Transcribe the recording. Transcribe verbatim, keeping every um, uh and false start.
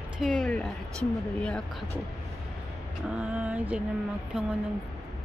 토요일 날 아침으로 예약하고, 아, 이제는 막 병원은.